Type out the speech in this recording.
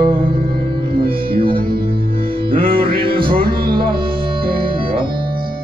Jung, ur in fullaste.